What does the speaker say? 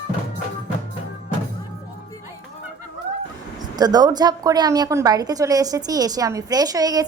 তো দৌড়ঝাঁপ করে আমি এখন বাড়িতে চলে এসেছি, এসে আমি ফ্রেশ হয়ে গেছি।